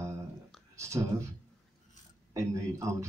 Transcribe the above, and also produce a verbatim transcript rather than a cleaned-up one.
Serve in the armed.